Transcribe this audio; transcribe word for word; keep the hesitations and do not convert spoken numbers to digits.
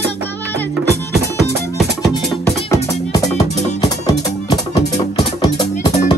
Los cabales. Líbrame, Dios mío.